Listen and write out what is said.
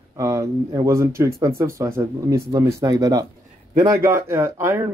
It wasn't too expensive, so I said, let me snag that up. Then I got Iron